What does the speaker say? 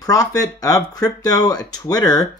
Prophet of Crypto Twitter.